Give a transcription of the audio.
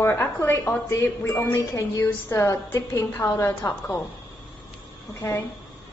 For acrylic or dip, we only can use the dipping powder top coat. Okay.